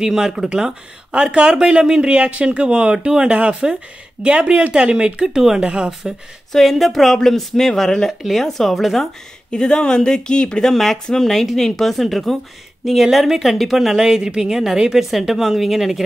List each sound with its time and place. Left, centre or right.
0.0 s speech: centre
6.5 s a woman's voice: centre
9.5 s speech: centre
10.6 s a woman's voice: centre